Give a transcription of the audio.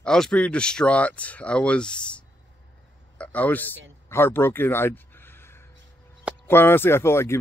I was pretty distraught. I was heartbroken. Quite honestly, I felt like giving